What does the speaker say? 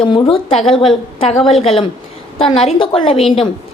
முழு தகவல்களும் தான் அறிந்து கொள்ள வேண்டும்.